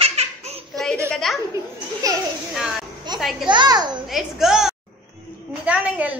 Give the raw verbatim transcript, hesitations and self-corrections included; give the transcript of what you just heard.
లేదు కదా? Cycle, let's go. నిదానంగా.